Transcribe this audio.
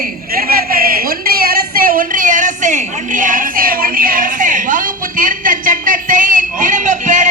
ஒன்றிய அரசே, ஒன்றிய அரசே, ஒன்றிய அரசே, ஒன்றிய அரசே, வகுப்பு திருத்த சட்டத்தை திரும்ப பெறு.